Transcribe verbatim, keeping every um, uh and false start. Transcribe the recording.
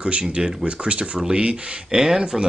Cushing did with Christopher Lee, and from the